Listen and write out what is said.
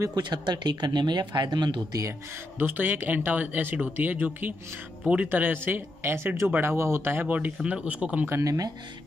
भी कुछ हद तक ठीक करने में यह फ़ायदेमंद होती है। दोस्तों एक एंटा एसिड होती है जो कि पूरी तरह से एसिड जो बढ़ा हुआ होता है बॉडी के अंदर उसको कम करने में।